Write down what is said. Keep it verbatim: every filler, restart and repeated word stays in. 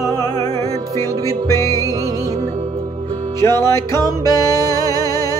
Filled with pain, shall I come back?